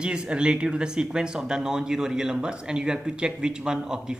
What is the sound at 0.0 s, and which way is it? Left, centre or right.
A man's voice, centre.